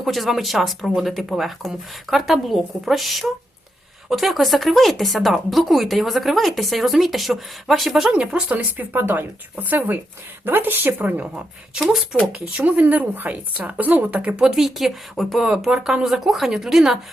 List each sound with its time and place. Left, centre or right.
0.0 s speech: centre
8.1 s a woman's voice: right
11.7 s speech: centre
12.3 s speech: right
12.8 s speech: right
14.4 s speech: centre